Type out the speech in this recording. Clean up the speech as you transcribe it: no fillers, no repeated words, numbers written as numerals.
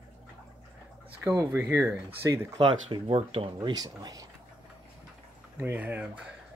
Let's go over here and see the clocks we've worked on recently. We have